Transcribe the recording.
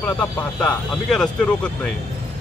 पण आता पाहता आम्ही काय रस्ते रोखत नाही.